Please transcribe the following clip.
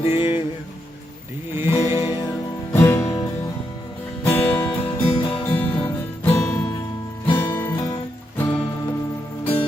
เดียว เดียว